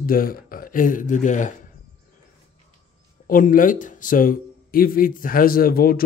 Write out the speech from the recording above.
The on load. So if it has a volt.